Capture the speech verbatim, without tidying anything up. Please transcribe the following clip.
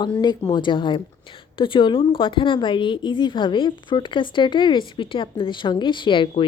অনেক মজা হয়। তো চলুন কথা না বাড়িয়ে ইজিভাবে ফ্রুট কাস্টার্ডের রেসিপিটি আপনাদের সঙ্গে শেয়ার করি।